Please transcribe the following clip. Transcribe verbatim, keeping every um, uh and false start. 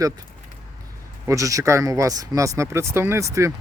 Отже, чекаємо вас у нас на представництві.